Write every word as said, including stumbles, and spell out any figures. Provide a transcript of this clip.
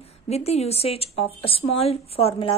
With the usage of a small formula.